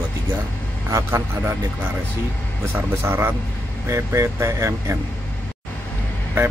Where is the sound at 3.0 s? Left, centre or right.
Right.